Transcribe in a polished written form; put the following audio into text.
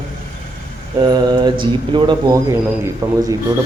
ജീപ്പിലൂടെ പോവുകയാണെങ്കിൽ, ഇപ്പം നമുക്ക് ജീപ്പിലൂടെ.